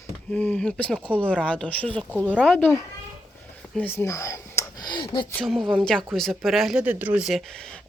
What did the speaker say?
Написано Колорадо. Що за Колорадо? Не знаю. На цьому вам дякую за перегляди, друзі.